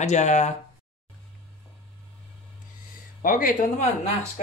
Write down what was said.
Aja. Oke teman-teman, nah.